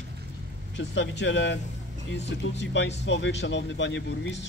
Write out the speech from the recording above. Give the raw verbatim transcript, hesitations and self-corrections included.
Przedstawiciele instytucji państwowych, szanowny panie burmistrzu.